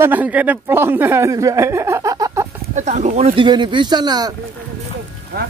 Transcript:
Nang kene plong. Tanggung kono diweni pisan nak.